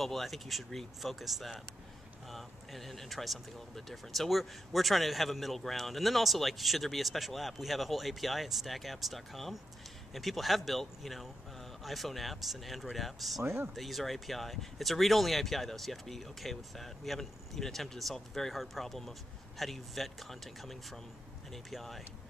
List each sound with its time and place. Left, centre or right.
0.0 s speech: centre
13.4 s speech: right
13.7 s speech: centre